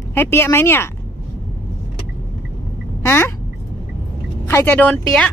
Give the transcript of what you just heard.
ให้เปียะไหมเนี่ย ฮะ ใครจะโดนเปียะ?